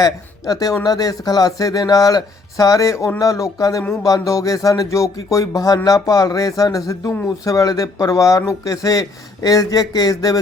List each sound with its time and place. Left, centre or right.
0.0 s speech: left